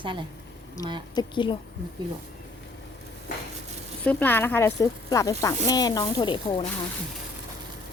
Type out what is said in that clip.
ใช่เลยมา 1 กิโล 1 กิโล ซื้อปลานะคะเดี๋ยวซื้อปลาไปฝากแม่น้องโทเดโพนะคะ